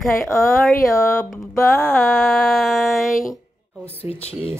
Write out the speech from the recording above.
Kay Oreo. Bye! How sweet she is.